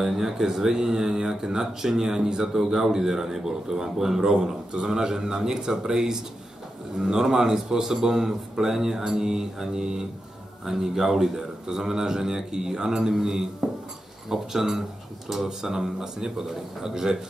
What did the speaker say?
Nejaké zvedenie, nejaké nadšenie ani za toho Gauliedera nebolo, to vám poviem rovno. To znamená, že nám nechcel prejsť normálnym spôsobom v pléne ani Gaulieder. To znamená, že nejaký anonymný občan, to sa nám asi nepodarí. Takže